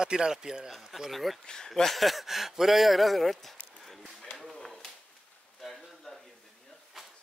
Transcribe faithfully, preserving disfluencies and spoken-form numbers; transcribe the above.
A tirar la piedra, por Roberto. Pura vida, gracias, Roberto. Primero, darles la bienvenida.